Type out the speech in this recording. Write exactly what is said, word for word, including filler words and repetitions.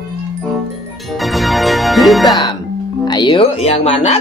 Hitam. Ayo, yang mana?